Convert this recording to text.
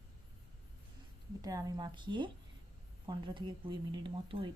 এটা আমি মাখিয়ে 15 থেকে 20 মিনিট মতো।